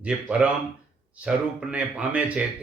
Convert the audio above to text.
જે પરમ સ્વરૂપને પામે છે.